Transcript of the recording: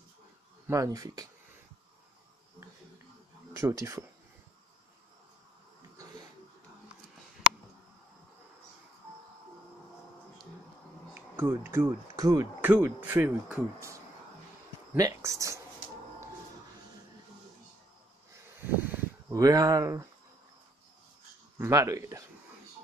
Magnifique. Beautiful. Good, good, good, good, very good. Next. Real Madrid.